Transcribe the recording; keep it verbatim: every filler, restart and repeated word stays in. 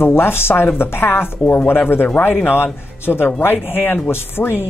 The left side of the path or whatever they're riding on, so their right hand was free.